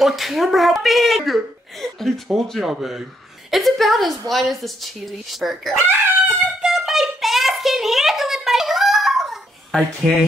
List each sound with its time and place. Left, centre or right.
0.0 s speech: centre
5.8 s speech: right
6.6 s a sound: centre